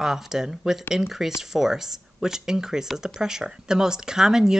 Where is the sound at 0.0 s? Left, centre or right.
Centre.